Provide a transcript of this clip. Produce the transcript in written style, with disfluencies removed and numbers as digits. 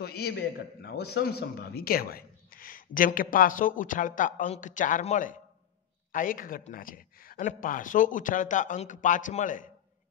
તો એ બે ઘટનાઓ સમસંભાવી કહેવાય. જેમ કે પાસો ઉછાળતા અંક 4 મળે, આ એક ઘટના છે, અને પાસો ઉછાળતા અંક 5 મળે.